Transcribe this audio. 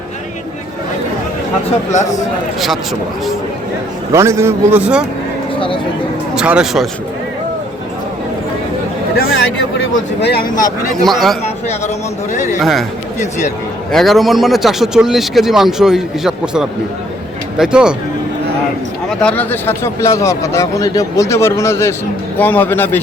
700 plus. 700 plus. Roni, তুমি বলতেছো? 650। এটা আমি আইডিয়া করে বলছি ভাই, আমি মাপি নাই, মাংস 11 মন ধরে কিনছি আর কি। 11 মন মানে 440 কেজি মাংস হিসাব করছেন আপনি, তাই তো? আর আমার ধারণা যে 700 প্লাস হওয়ার কথা, এখন এটা বলতে পারবো না যে কম হবে না বেশি।